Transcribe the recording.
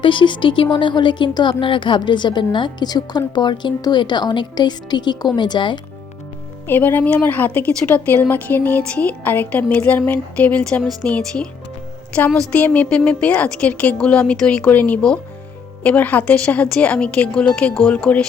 বেশি স্টিকি মনে হলে কিন্তু আপনারা ঘাবড়ে যাবেন না, কিছুক্ষণ পর কিন্তু এটা অনেকটাই স্টিকি কমে যায়। এবার আমি আমার হাতে কিছুটা তেল মাখিয়ে নিয়েছি আর একটা মেজারমেন্ট টেবিল চামচ নিয়েছি। চামচ দিয়ে মেপে মেপে আজকের কেকগুলো আমি তৈরি করে নিব। এবার হাতের সাহায্যে আমি কেকগুলোকে গোল করে